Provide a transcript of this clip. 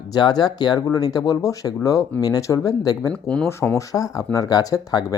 যা যা কেয়ারগুলো নিতে বলবো সেগুলো মেনে চলবেন, দেখবেন কোনো সমস্যা আপনার গাছে থাকবে।